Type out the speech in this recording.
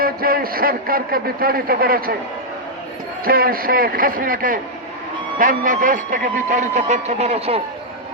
যে সরকারকে বিতাড়িত করেছে, যে শেখ হাসিনাকে বাংলাদেশ থেকে বিতাড়িত করতে পেরেছে।